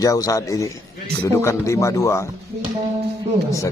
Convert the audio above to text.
Jauh saat ini kedudukan 5-2.